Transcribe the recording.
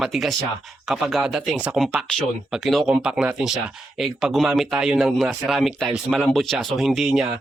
Matigas siya kapag dating sa compaction, pag kino-compact natin siya, eh pag gumamit tayo ng ceramic tiles, malambot siya, so hindi niya